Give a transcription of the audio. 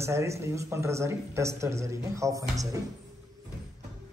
சாரீஸில் யூஸ் பண்ணுற sorry tested சரிங்க, half and sorry.